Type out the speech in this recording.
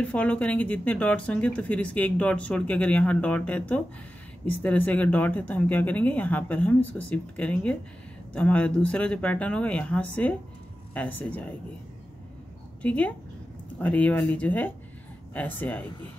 Follow करेंगे, जितने dots होंगे तो फिर इसके एक डॉट छोड़ के अगर यहाँ डॉट है तो इस तरह से अगर डॉट है तो हम क्या करेंगे, यहाँ पर हम इसको शिफ्ट करेंगे तो हमारा दूसरा जो पैटर्न होगा यहाँ से ऐसे जाएगी, ठीक है। और ये वाली जो है ऐसे आएगी।